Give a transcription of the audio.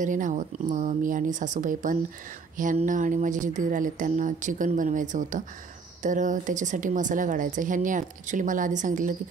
आहोत, मग मी आणि सासूबाई. पण ह्यांना आणि माझे जे दीर आले त्यांना चिकन बनवायचं होतं, तर त्याच्यासाठी मसाला काढायचा. ह्यांनी ॲक्च्युली मला आधी सांगितलं की.